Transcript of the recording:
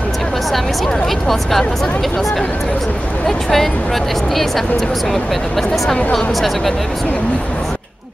სახელმწიფოს ამისი, თუ კი თვალს გაახელს და თუ კი ხელს გააძღებს. და ჩვენ პროტესტი სახელმწიფოს უმოქმედობას და სამოქალაქო საზოგადოების უმოქმედობას.